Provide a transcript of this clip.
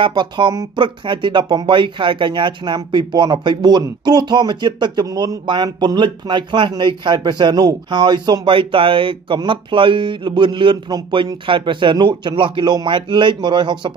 បឋមព្រឹកថ្ងៃទី18ខែកញ្ញាឆ្នាំ2024 គ្រោះធម្មជាតិទឹកជំនន់បានពន្លិចផ្នែកខ្លះនៃខេត្តព្រះសីហនុ ហើយសូម្បីតែកំណត់ផ្លូវល្បឿនលឿនភ្នំពេញខេត្តព្រះសីហនុចន្លោះគីឡូម៉ែត្រលេខ168។